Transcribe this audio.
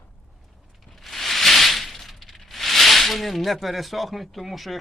Вони не пересохнуть, тому що